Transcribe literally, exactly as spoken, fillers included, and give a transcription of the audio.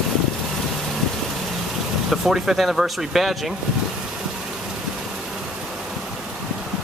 The forty-fifth anniversary badging.